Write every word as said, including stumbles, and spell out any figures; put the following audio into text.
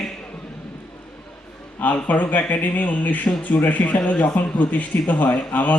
Al Faruk academy উনিশশো চুরাশি সালে যখন প্রতিষ্ঠিত হয়, আমার।